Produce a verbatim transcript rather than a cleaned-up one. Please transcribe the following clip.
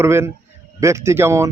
করবেন, ব্যক্তি কেমন।